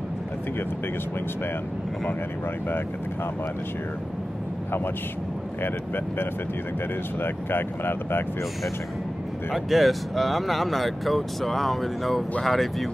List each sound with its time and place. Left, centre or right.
7.2 s speech: left
9.5 s speech: centre